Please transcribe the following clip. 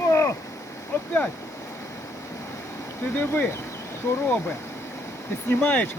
О! Опять! Ти диви, що робить? Ти знімаєш?